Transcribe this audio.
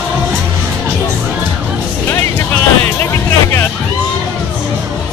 Deze partij, lekker trekken!